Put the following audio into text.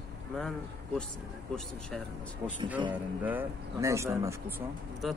Mən Qoşqun şəhərində çalışıram. Qoşqun şəhərində nə işlə məşğulsan? Burada.